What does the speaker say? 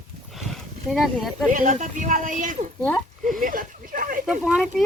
તેનાથી હેતર મેં લતા પીવા લઈએ. હે? તો પાણી પી.